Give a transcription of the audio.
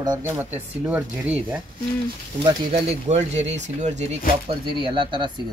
ಬಾರ್ಡರ್ಗೆ ಮತ್ತೆ ಸಿಲ್ವರ್ ಜರಿ ಇದೆ. ತುಂಬಾ ಇದರಲ್ಲಿ ಗೋಲ್ಡ್ ಜರಿ, ಸಿಲ್ವರ್ ಜರಿ, ಕಾಪರ್ ಜರಿ ಎಲ್ಲ ತರ ಸಿಗುತ್ತೆ.